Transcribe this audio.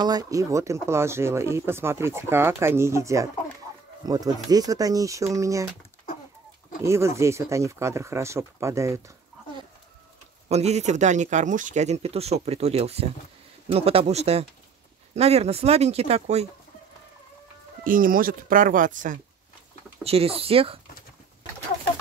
И вот им положила. И посмотрите, как они едят. Вот здесь вот они еще у меня. И вот здесь вот они в кадр хорошо попадают. Вон, видите, в дальней кормушечке один петушок притулился. Ну, потому что, наверное, слабенький такой. И не может прорваться через всех.